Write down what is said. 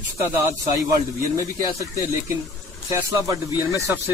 तादाद साहिवाल डिवीजन में भी कह सकते हैं, लेकिन फैसलाबाद डिवीजन में सबसे।